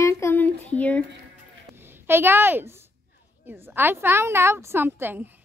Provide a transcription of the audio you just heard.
Come in here. Hey guys, I found out something.